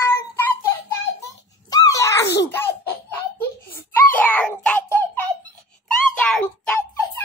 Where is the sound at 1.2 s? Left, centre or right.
Centre.